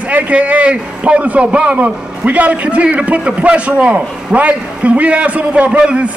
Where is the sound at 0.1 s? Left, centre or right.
Right.